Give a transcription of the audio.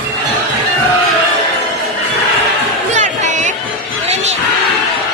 เลือดไผ